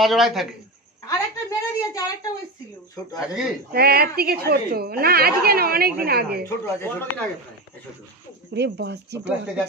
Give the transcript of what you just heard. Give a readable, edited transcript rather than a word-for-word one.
জোড়াই থাকে। আর একটা মেরে দিয়েছে, আর একটা এসেছিল। ছোট। আজকে? হ্যাঁ, এর থেকে ছোট। না, আজকে না, অনেক দিন আগে। ছোট আছে, ছোট। রে বাস। প্লাস্টিক।